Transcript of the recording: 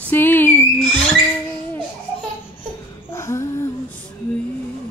Grace, how sweet.